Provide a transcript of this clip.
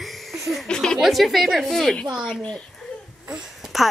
What's your favorite food? Vomit.